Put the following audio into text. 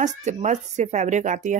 मस्त मस्त से फैब्रिक आती है।